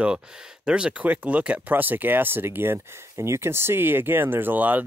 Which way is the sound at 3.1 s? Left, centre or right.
Right.